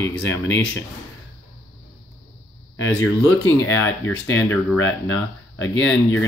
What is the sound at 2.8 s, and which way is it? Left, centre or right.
Speech, left.